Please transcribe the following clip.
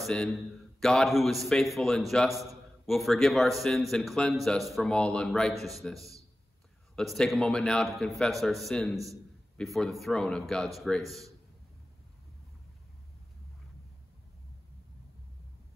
Sin, God, who is faithful and just, will forgive our sins and cleanse us from all unrighteousness. Let's take a moment now to confess our sins before the throne of God's grace.